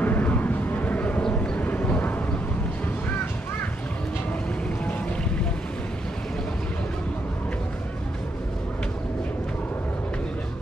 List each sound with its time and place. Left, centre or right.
0.0 s vehicle: left